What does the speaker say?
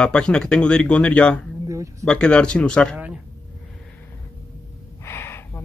Página que tengo de Eric Gunner ya va a quedar sin usar.